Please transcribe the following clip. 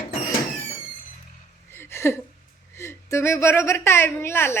तुम्ही बरोबर टायमिंगला आलाय.